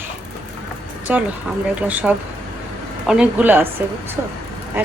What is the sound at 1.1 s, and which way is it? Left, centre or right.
Speech, centre.